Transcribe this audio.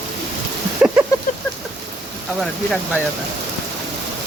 અમારા ચિરાગભાઈ હતા.